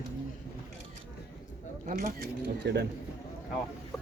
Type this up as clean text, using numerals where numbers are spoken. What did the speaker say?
Okay, done.